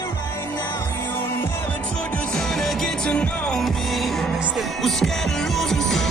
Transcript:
Right now, you never took the time to get to know me. Was scared of losing.